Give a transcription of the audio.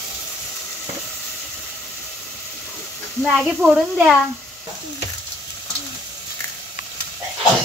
Maggi फोडून द्या.